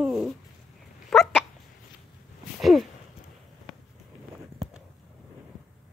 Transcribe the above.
What the?